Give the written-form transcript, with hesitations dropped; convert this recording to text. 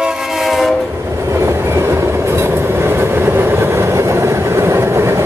(no speech)